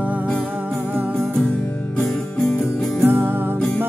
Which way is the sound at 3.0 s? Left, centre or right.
Right.